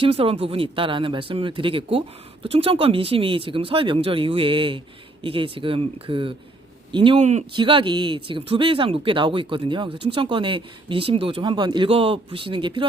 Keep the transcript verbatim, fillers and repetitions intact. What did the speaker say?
의심스러운 부분이 있다라는 말씀을 드리겠고, 또 충청권 민심이 지금 설 명절 이후에 이게 지금 그 인용 기각이 지금 두 배 이상 높게 나오고 있거든요. 그래서 충청권의 민심도 좀 한번 읽어보시는 게 필요.